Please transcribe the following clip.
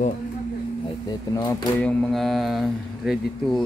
At ito naman po yung mga ready to